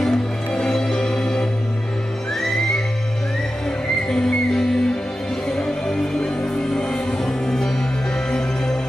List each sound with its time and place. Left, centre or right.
0.0 s music: centre
4.1 s music: centre